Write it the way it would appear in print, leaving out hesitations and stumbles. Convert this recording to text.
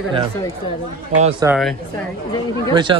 I'm so excited. Oh, sorry. Sorry. Is there anything good? We shall.